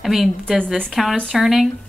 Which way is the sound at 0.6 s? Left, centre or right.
Left.